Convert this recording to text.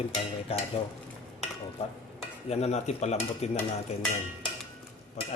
Pang rekado. O, yan na natin, palambutin na natin yan. Pag